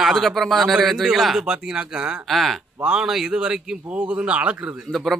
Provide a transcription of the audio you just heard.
அதுக்கப்புறமா நிறைவேற்றுவீங்களா? வந்து பாத்தீங்கன்னாக்கா வானம் எது வரைக்கும் போகுதுன்னு அளக்குறது. இந்த.